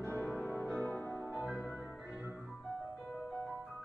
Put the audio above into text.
(no speech)